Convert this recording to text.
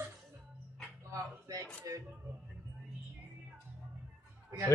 Go out with a bang, dude. We got.